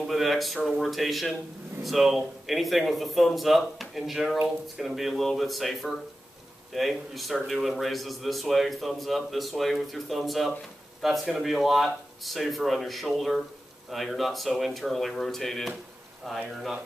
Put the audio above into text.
Bit of external rotation. So anything with the thumbs up in general, it's going to be a little bit safer. Okay, you start doing raises this way, thumbs up this way with your thumbs up. That's going to be a lot safer on your shoulder. You're not so internally rotated. You're not